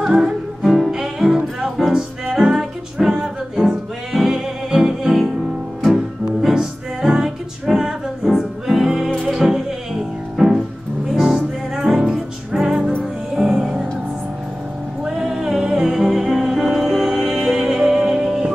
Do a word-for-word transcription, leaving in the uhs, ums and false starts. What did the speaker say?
And I wish that I could travel his way. Wish that I could travel his way. Wish that I could travel his way.